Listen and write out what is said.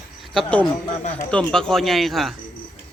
กับต้ม ต้มปลาคอใหญ่ค่ะ